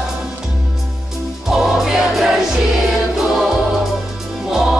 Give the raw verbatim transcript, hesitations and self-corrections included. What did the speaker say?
Kokia graži tu.